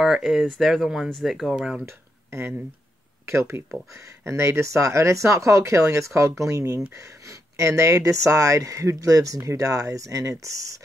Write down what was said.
Is they're the ones that go around and kill people. And they decide, and it's not called killing, it's called gleaning. And they decide who lives and who dies. And it's